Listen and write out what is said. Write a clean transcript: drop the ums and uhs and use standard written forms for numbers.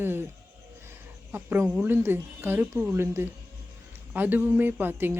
அப்புறம் உளுந்து, கருப்பு உளுந்து, அதுவுமே பார்த்திங்க.